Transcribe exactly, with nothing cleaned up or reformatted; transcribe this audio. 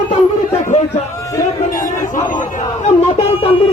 তানভীর এক হয়ে যা, মাতাল তানভীর।